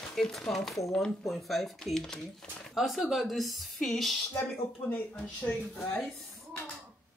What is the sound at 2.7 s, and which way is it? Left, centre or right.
Speech, centre.